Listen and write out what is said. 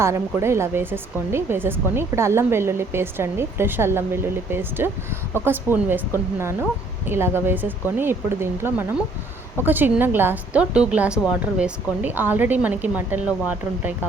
కారం కూడా ఇలా వేసేసుకోండి. వేసేసుకొని ఇప్పుడు అల్లం వెల్లుల్లి పేస్ట్ అండి, ఫ్రెష్ అల్లం వెల్లుల్లి పేస్ట్ ఒక స్పూన్ వేసుకుంటున్నాను. ఇలాగ వేసేసుకొని ఇప్పుడు దీంట్లో మనము ఒక చిన్న గ్లాస్తో 2 గ్లాస్ వాటర్ వేసుకోండి. ఆల్రెడీ మనకి మటన్లో వాటర్ ఉంటాయి.